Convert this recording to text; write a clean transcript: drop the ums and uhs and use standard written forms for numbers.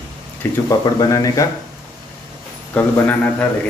खीचू पापड़ बनाने का कल बनाना था, लेकिन।